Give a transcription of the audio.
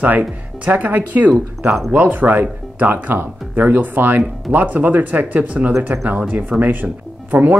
Site techiq.welchwrite.com. There you'll find lots of other tech tips and other technology information. For more